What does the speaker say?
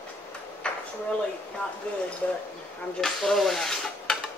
It's really not good, but I'm just throwing a